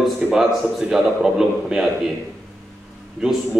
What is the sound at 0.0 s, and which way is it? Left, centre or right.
A man's voice, centre.